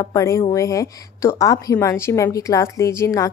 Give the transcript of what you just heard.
पढ़े हुए हैं, तो आप हिमांशी मैम की क्लास लीजिए, ना।